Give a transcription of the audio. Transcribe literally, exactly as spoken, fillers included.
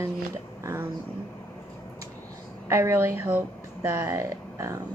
And um, I really hope that um,